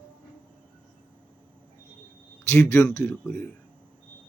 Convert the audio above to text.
জীবজন্তুর উপরে।